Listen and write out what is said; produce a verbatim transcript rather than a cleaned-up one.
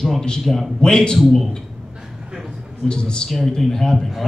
Drunk and she got way too woke, which is a scary thing to happen, all right?